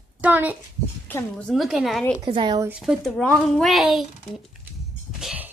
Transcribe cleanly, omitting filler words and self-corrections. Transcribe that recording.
Darn it. Kevin wasn't looking at it because I always put the wrong way. Okay.